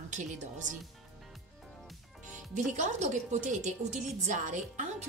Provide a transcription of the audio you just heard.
Anche le dosi. Vi ricordo che potete utilizzare anche